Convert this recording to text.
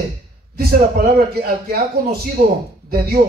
Dice la palabra que al que ha conocido de Dios.